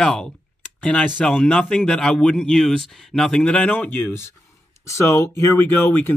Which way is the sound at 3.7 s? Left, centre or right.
Left.